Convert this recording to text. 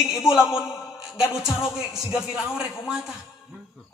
Ibu lamun gaduh caroge siga Firaun rek kumaha tah?